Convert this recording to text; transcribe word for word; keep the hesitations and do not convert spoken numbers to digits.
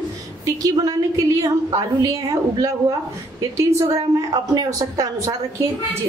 टिक्की बनाने के लिए हम आलू लिए हैं उबला हुआ, ये तीन सौ ग्राम है, अपने आवश्यकता अनुसार रखिए।